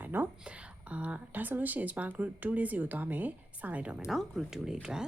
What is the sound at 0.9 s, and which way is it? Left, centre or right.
Speech, right.